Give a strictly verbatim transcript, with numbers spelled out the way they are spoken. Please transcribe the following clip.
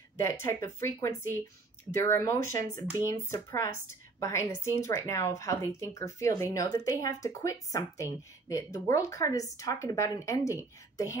That type of frequency, their emotions being suppressed behind the scenes right now of how they think or feel. They know that they have to quit something. The, the World card is talking about an ending. They